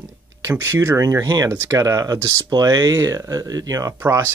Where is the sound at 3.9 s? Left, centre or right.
Right.